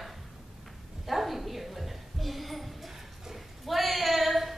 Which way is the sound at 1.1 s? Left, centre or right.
Centre.